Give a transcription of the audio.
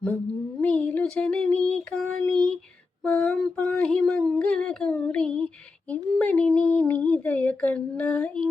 మమ్మేలు జననీ కాళీ మాం పాహి మంగళ గౌరీ, ఇమ్మని నీ దయ కన్నా.